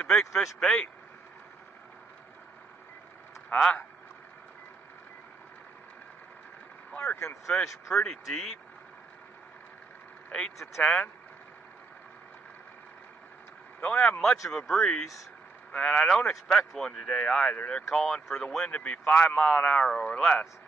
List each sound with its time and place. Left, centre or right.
0.0 s speech: centre
3.5 s speech: centre
6.9 s speech: centre
7.2 s speech: left
7.9 s speech: centre
10.8 s speech: centre
13.7 s speech: centre